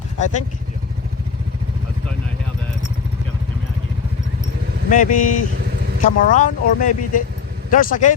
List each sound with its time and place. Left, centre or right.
4.9 s speech: left